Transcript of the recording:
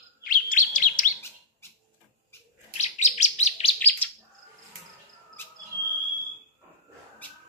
(no speech)